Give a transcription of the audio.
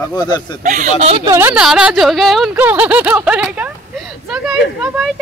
हम थोड़ा नाराज हो गए, उनको मनाना पड़ेगा। So guys, bye bye.